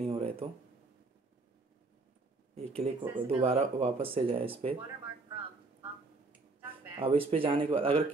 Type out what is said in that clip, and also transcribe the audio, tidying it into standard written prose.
नहीं हो रहे तो ये क्लिक दोबारा वापस से जाए इस पर। अब इस पे जाने के बाद अगर